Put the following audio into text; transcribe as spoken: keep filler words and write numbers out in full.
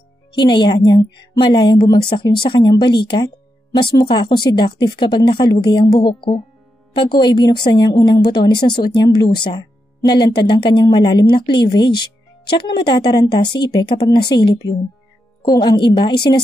Hinayaan niyang malayang bumagsak yun sa kanyang balikat. Mas mukha akong seductive kapag nakalugay ang buhok ko. Pagkuwa ay binuksan niya ang unang botones ng suot niyang blusa. Nalantad ang kanyang malalim na cleavage. Tiyak na matataranta si Ipe kapag nasilip yun. Kung ang iba ay sinas